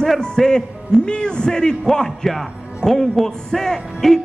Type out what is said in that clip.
Exercer misericórdia com você e